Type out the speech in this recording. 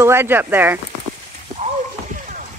The ledge up there. Oh, yeah.